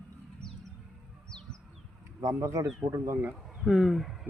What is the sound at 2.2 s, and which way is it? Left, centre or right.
Speech, right.